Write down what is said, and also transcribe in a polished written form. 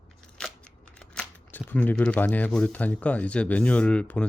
제품 리뷰를 많이 해버릇하니까 이제 매뉴얼을 보는.